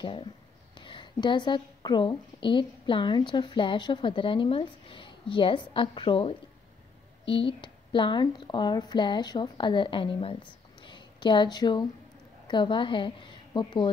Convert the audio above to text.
Does a crow eat plants or flesh of other animals? Yes, a crow eat plants or flesh of other animals. क्या जो कौवा है वो?